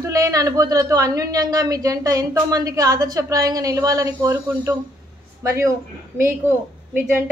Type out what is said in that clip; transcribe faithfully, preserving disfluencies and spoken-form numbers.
లేని అనుభూతులతో అన్యోన్యంగా మీ జంట ఎంతో మందికి ఆదర్శప్రాయంగా నిలవాలని కోరుకుంటూ మరియు మీకు మీ జంట.